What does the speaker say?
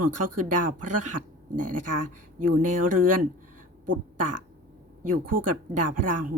ของเขาคือดาวพฤหัสเนี่ยนะคะ อยู่ในเรือน ปุตตะ อยู่คู่กับดาวพระราหู